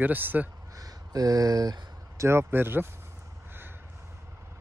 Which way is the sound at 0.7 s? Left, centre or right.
Right.